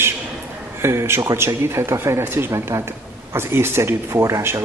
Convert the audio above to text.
Sokat segíthet a fejlesztésben, tehát az észszerűbb forrás.